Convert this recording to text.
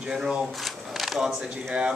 General thoughts that you have.